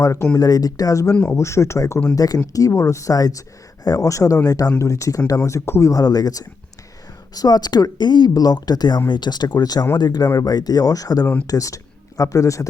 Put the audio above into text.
আর কুমিল্লার এই দিকটা আসবেন, অবশ্যই ট্রাই করবেন। দেখেন কি বড় সাইজ, হ্যাঁ, অসাধারণ এই তান্দুরি চিকেনটা আমার কাছে খুবই ভালো লেগেছে। সো আজকের এই ব্লগটাতে আমি চেষ্টা করেছি আমাদের গ্রামের বাড়িতে এই অসাধারণ টেস্ট আপনাদের সাথে।